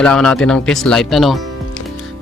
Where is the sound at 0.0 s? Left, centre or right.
Centre.